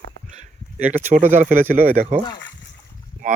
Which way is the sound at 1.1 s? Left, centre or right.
Right.